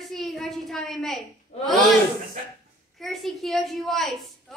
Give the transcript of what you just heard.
Kirsty Hachitami May. Kirsty Kiyoshi Weiss.